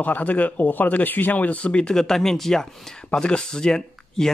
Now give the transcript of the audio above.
话，它这个我画的这个虚线位置是被这个单片机啊，把这个时间延。